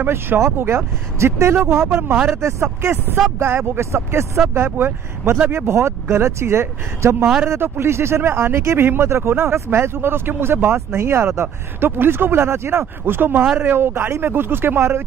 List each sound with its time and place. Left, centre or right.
0.0 s speech: right
0.4 s speech: right
5.7 s speech: right
11.8 s speech: right